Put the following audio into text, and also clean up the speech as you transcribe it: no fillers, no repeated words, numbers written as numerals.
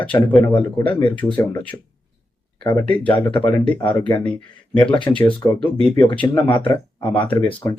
చనిపోయిన వాళ్ళు కూడా మీరు చూసే ఉండొచ్చు. కాబట్టి జాగ్రత్త పడండి, ఆరోగ్యాన్ని నిర్లక్ష్యం చేసుకోవద్దు. బీపీ ఒక చిన్న మాత్ర, ఆ మాత్ర వేసుకుంటే.